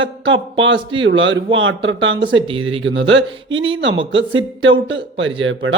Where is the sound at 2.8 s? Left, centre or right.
Right.